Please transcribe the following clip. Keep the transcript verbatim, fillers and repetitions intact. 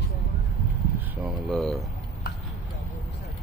Showing love.